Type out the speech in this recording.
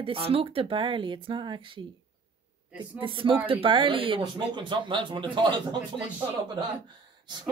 They smoked the barley. It's not actually. They smoked the barley. They were smoking something else when they thought of them. Someone thought up of that.